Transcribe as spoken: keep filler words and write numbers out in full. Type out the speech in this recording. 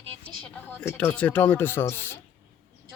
এটা হচ্ছে tomato sauce.